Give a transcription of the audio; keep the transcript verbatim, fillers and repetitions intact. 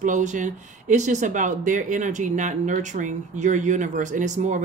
Explosion. It's just about their energy not nurturing your universe, and it's more of